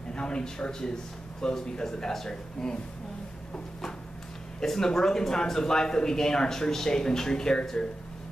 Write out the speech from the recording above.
And how many churches close because of the pastor? It's in the broken times of life that we gain our true shape and true character.